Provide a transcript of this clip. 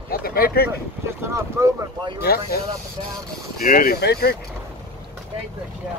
Got the matrix? Just enough movement while you were bringing it up and down. Beauty. The matrix? Matrix, yeah.